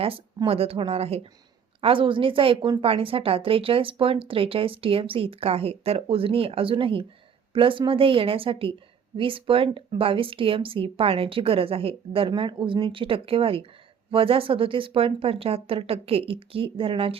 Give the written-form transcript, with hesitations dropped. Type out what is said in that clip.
मदत होणार आहे. आज उजनीचा एकूण पाणीसाठा 43.43 TMC इतका आहे. तर उजनी अजूनही प्लसमध्ये येण्यासाठी 20.22 TMC पाण्याची गरज आहे. दरम्यान उजनीची टक्केवारी वजा 37.75% इतकी धरणाची.